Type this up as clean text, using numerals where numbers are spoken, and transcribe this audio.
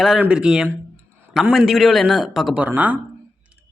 எல்லோரும் எப்படி இருக்கீங்க? நம்ம இந்த வீடியோவில் என்ன பார்க்க போகிறோன்னா,